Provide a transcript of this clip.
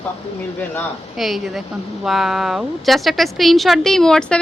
পাপ্পু মিলবে না। এই যে দেখুন, ওয়াও, জাস্ট একটা স্ক্রিনশট দিই হোয়াটসঅ্যাপে।